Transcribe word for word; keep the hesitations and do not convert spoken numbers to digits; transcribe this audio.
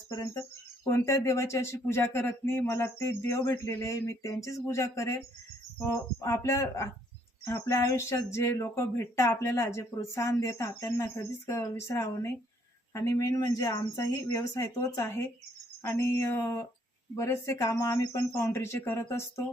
आजपर्यंत कोणत्याच देवाची अशी पूजा करत नाही. मला ते देव भेटलेले आहे, मी त्यांचीच पूजा करेल. अ, आपल्या आपल्या आयुष्यात जे लोक भेटतात आपल्याला, जे प्रोत्साहन देतात, त्यांना कधीच क- विसरावं नाही. आणि मेन म्हणजे आमचाही व्यवसाय तोच आहे आणि अ, बरेचसे कामं आम्ही पण फाउंड्रीचे करत असतो.